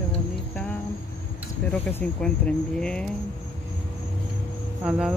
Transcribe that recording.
Bonita, espero que se encuentren bien. Al lado.